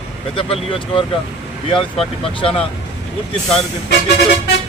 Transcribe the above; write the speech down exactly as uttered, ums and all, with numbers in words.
పెద్దపల్లి నియోజకవర్గ BRS party పక్షాన పూర్తి స్థాయిలో దీన్ని ఖండిస్తూ.